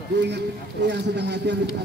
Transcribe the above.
Diingat yang sedang latihan.